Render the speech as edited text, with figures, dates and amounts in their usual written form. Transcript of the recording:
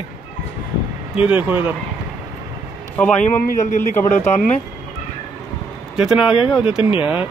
ये देखो इधर। अब आई मम्मी जल्दी जल्दी कपड़े उतारने। जितना आ गया क्या? जितन नहीं आया।